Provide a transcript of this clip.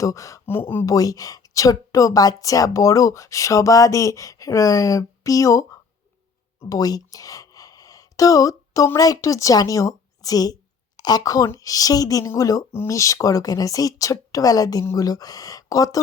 বই। ছোট্ট বাচ্চা বড় সবাদের প্রিয় বই। তো তোমরা একটু জানিও যে এখন সেই দিনগুলো মিস করো কেনা, সেই ছোট্টবেলার দিনগুলো কত।